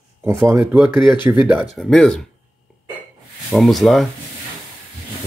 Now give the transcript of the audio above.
Conforme a tua criatividade, não é mesmo? Vamos lá.